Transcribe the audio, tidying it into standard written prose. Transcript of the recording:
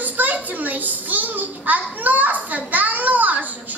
Шестой темно-синий от носа до ножек.